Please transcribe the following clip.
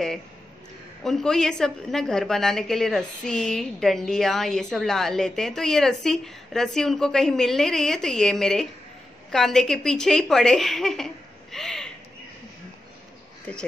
उनको ये सब ना घर बनाने के लिए रस्सी, डंडियाँ ये सब ला लेते हैं। तो ये रस्सी उनको कहीं मिल नहीं रही है, तो ये मेरे कांधे के पीछे ही पड़े हैं। तो।